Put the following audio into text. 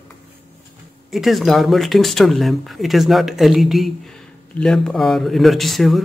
It is normal tungsten lamp. It is not LED lamp or energy saver.